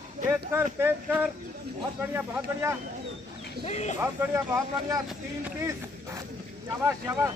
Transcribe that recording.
तेज कर, तेज कर। बहुत बढ़िया, बहुत बढ़िया, बहुत बढ़िया, बहुत बढ़िया। 3:30। शाबाश, शाबाश।